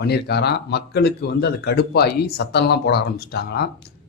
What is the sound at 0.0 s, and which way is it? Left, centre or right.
Speech, left.